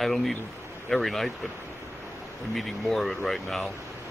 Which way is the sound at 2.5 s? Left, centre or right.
Centre.